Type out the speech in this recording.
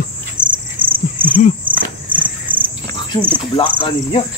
Aksyon sa kablaka ninyo.